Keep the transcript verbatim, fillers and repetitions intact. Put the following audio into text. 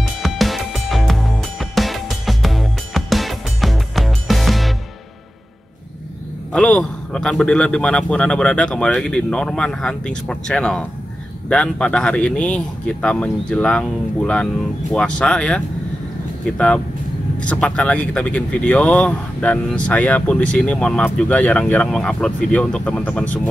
Halo rekan bediler dimanapun Anda berada, kembali lagi di Norman Hunting Sport Channel. Dan pada hari ini kita menjelang bulan puasa ya, kita sempatkan lagi kita bikin video. Dan saya pun di sini mohon maaf juga jarang-jarang mengupload video untuk teman-teman semua.